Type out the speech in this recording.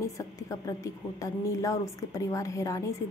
शक्ति का प्रतीक होता है। नीला और उसके परिवार हैरानी से।